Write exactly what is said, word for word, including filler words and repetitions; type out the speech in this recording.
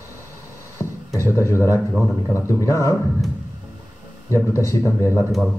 Això t'ajudarà a activar una mica l'abdominal i a protegir també la teva.